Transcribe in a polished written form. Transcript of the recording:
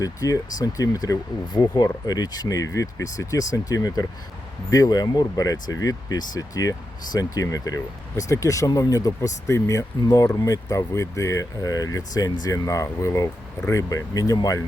см, вугор річний від 50 см, білий амур береться від 50 см. Ось такі, шановні, допустимі норми та види ліцензії на вилов риби. Мінімальний.